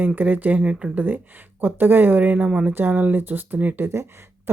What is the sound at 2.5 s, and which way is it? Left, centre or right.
Speech, centre.